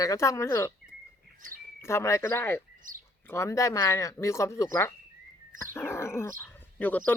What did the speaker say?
แต่ก็ช่างมันเถอะ ทำอะไรก็ได้ ขอให้มันได้มาเนี่ย มีความสุขแล้ว อยู่กับต้น